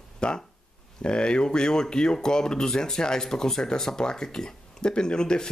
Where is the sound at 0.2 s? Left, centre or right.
Left.